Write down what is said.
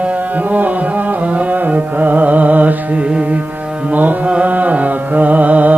মহাকাশে মহাকাশে।